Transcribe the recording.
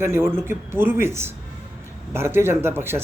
निवडणुकीपूर्वीच भारतीय जनता पक्षाचे.